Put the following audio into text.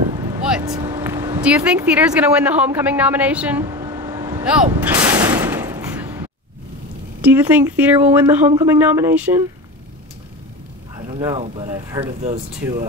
What? Do you think theater's gonna win the homecoming nomination? No. Do you think theater will win the homecoming nomination? I don't know, but I've heard of those two.